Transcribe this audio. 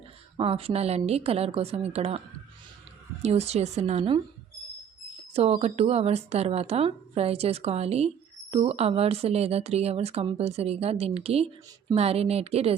Optional అండి, colour కోసం ఇక్కడ యూస్ చేస్తున్నాను. సో ఒక 2 అవర్స్ తర్వాత ఫ్రై చేసుకోవాలి. 2 అవర్స్ లేదా 3 అవర్స్ కంపల్సరీగా దీనికి మ్యారినేట్కి.